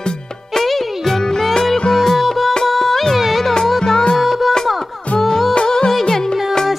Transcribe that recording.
ஏய், என் மேல் கோபமா ஏதோ தாபமா, ஓ என்ன.